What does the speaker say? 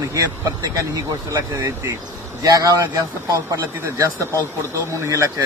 हे प्रत्येकाने ही गोष्ट लक्षात घ्यायची. ज्या गावाला जास्त पाऊस पडला तिथं जास्त पाऊस पडतो, म्हणून हे लक्षात.